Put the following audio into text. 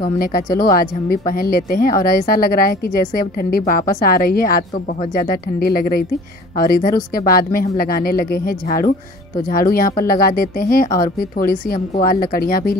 तो हमने कहा चलो आज हम भी पहन लेते हैं। और ऐसा लग रहा है कि जैसे अब ठंडी वापस आ रही है, आज तो बहुत ज़्यादा ठंडी लग रही थी। और इधर उसके बाद में हम लगाने लगे हैं झाड़ू, तो झाड़ू यहाँ पर लगा देते हैं। और फिर थोड़ी सी हमको आज लकड़ियाँ भी।